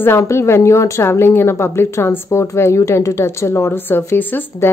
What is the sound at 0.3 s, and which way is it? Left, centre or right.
A woman's voice, left.